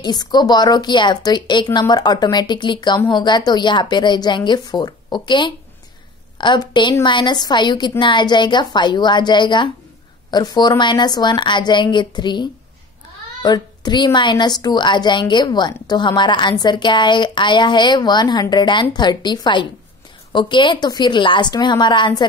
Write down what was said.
इसको बोरो किया तो एक नंबर ऑटोमेटिकली कम होगा, तो यहाँ पे रह जाएंगे 4। ओके, अब 10 माइनस 5 कितना आ जाएगा, 5 आ जाएगा, और 4 माइनस 1 आ जाएंगे 3, और 3 माइनस 2 आ जाएंगे 1। तो हमारा आंसर क्या आया है, 135। ओके, तो फिर लास्ट में हमारा आंसर।